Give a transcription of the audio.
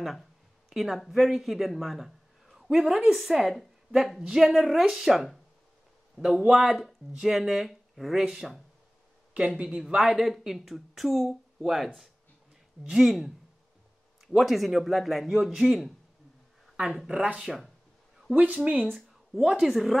In a very hidden manner. We've already said that generation, the word generation, can be divided into two words. Gene, what is in your bloodline, your gene, and ration, which means what is